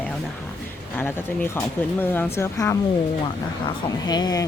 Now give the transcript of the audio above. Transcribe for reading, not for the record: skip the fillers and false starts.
แล้วนะคะแล้วก็จะมีของพื้นเมืองเสื้อผ้าหมวกนะคะ ของแห้ง